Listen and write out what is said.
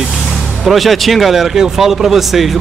Projetinho, galera, que eu falo pra vocês.